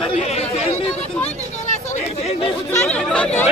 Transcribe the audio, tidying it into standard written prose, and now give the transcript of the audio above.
Agent नहीं।